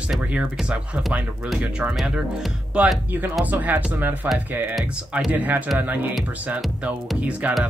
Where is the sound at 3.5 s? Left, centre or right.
Right.